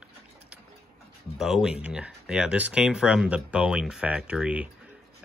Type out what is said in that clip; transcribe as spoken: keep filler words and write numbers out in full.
Boeing. Yeah, this came from the Boeing factory.